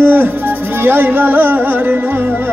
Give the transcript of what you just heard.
Yaylalarına.